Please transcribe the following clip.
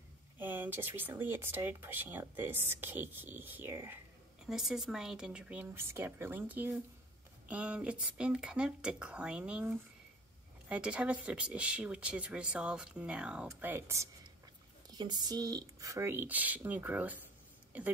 And just recently it started pushing out this keiki here. And this is my Dendrobium scabrilingue, and it's been kind of declining. I did have a thrips issue, which is resolved now, but you can see for each new growth, the